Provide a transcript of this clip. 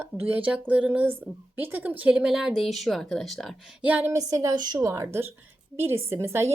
Duyacaklarınız bir takım kelimeler değişiyor arkadaşlar. Yani mesela şu vardır. Birisi mesela.